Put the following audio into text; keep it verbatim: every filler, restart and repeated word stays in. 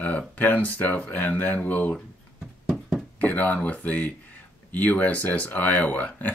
uh, pen stuff, and then we'll get on with the U S S Iowa.